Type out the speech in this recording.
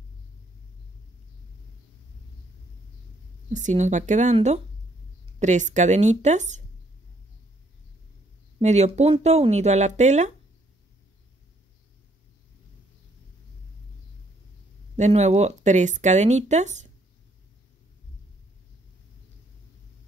Así nos va quedando. 3 cadenitas, medio punto unido a la tela. De nuevo 3 cadenitas.